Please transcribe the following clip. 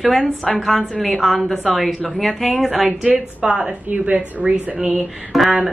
Influenced. I'm constantly on the site looking at things, and I did spot a few bits recently.